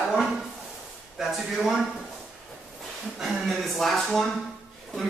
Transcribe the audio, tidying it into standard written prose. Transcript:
One, that's a good one. And then this last one, let me